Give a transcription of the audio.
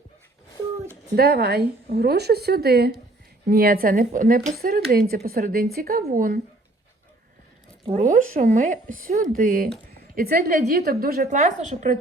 Тут. Давай, грушу сюди. Ні, це не посерединці, посерединці кавун. Грушу ми сюди. І це для діток дуже класно, що.